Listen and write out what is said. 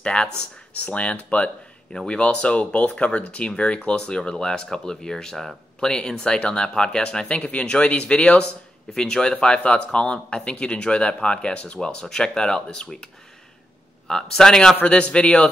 Stats slant, but you know, we've also both covered the team very closely over the last couple of years. Plenty of insight on that podcast, and I think if you enjoy these videos, if you enjoy the 5 Thoughts column, I think you'd enjoy that podcast as well. So check that out this week. Signing off for this video.